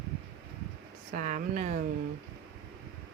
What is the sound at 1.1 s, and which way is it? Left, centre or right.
Speech, right.